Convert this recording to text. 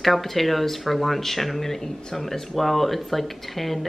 Scout potatoes for lunch, and I'm gonna eat some as well. It's like 10